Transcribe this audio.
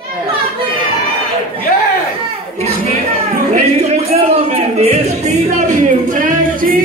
Ladies and gentlemen, the SPW Tag Team.